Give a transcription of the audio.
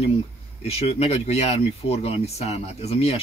Nyomunk, és megadjuk a jármű forgalmi számát. Ez a mi.